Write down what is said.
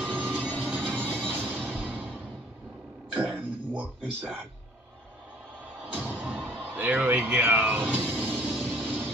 And what is that? There we go.